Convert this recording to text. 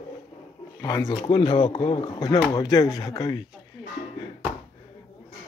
Manzi ukunda abakobwa ko nabo wabyaye ushaka biki?